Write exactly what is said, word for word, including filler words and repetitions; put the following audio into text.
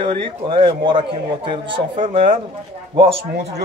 Eurico, né? Eu moro aqui no Outeiro do São Fernando, gosto muito de